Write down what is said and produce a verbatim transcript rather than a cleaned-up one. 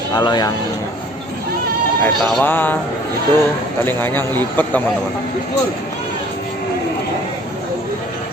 Kalau yang etawa itu telinganya ngelipet teman-teman.